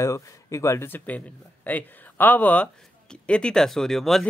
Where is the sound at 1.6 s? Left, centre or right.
Left.